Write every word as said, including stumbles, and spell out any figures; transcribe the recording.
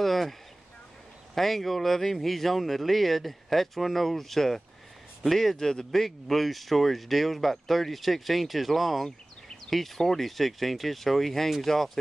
The angle of him, he's on the lid. That's one of those uh, lids of the big blue storage deals, about thirty-six inches long. He's forty-six inches, so he hangs off the